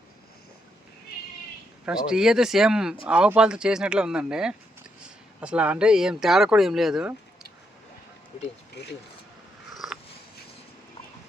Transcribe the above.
Friends, tea అయితే same ఆవు పాలతో చేసినట్లే ఉందండి. అసలు అంటే ఏం తేడా కూడా ఏం లేదు. ప్రోటీన్స్.